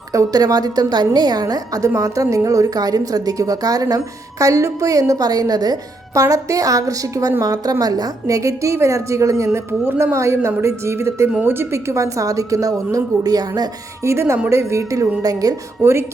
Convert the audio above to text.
ഉത്തരവാദിത്വം തന്നെയാണ്. അത് മാത്രം നിങ്ങൾ ഒരു കാര്യം ശ്രദ്ധിക്കുക. കാരണം കല്ലുപ്പ് എന്ന് പറയുന്നത് പണത്തെ ആകർഷിക്കുവാൻ മാത്രമല്ല, നെഗറ്റീവ് എനർജികളിൽ നിന്ന് പൂർണ്ണമായും നമ്മുടെ ജീവിതത്തെ മോചിപ്പിക്കുവാൻ സാധിക്കുന്ന ഒന്നും കൂടിയാണ്. ഇത് നമ്മുടെ വീട്ടിലുണ്ടെങ്കിൽ ഒരിക്കലും.